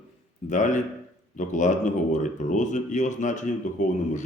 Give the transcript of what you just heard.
Далі докладно говорить про розум і його значення в духовному житті.